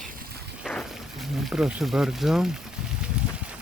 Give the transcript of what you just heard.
No proszę bardzo.